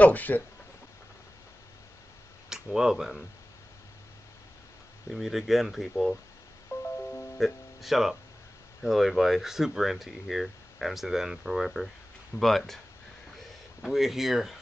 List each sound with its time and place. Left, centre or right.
0.0 s speech: left
2.5 s speech: centre
5.1 s speech: centre
7.0 s music: left
7.3 s speech: centre
13.8 s speech: centre